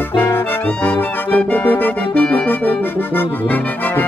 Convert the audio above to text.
(no speech)